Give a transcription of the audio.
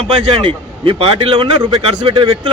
సంపాదించండి. మీ పార్టీలో ఉన్న రూపాయి ఖర్చు పెట్టే వ్యక్తులు.